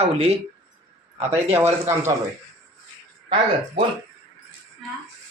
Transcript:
लावली. आता हे देवाचं काम चालू आहे. काय ग, बोल. हा?